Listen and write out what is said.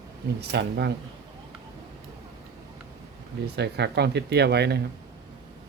มีสั่นบ้าง ดีใส่ขากล้องที่เตี้ยไว้นะครับ